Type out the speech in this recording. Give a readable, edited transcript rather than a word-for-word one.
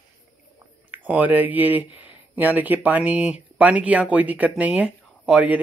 और ये यहाँ देखिए पानी की यहाँ कोई दिक्कत नहीं है। और ये।